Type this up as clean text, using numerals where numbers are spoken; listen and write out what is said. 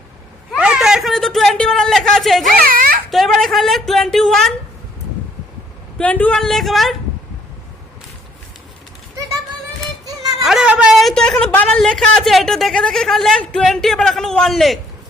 এই তো এখানে তো 20 বানান লেখা আছে, এই যে। তো এবার এখানে লেখ 21, 21 লেখ এবার। তুই তো বলে দিচ্ছিস না। আরে বাবা, এই তো এখানে বানান লেখা আছে, এটা দেখে দেখে এখানে লেখ 20, এবার এখানে 1 লেখ।